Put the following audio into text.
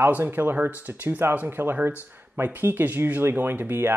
kilohertz to 2000 kilohertz. My peak is usually going to be